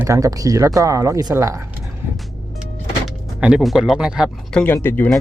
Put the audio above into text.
การขับขี่แล้วก็ล็อกอิสระ อันนี้ผมกดล็อกนะครับ เครื่องยนต์ติดอยู่นะ